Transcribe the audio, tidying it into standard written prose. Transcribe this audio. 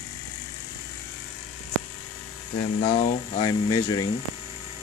Then now I'm measuring.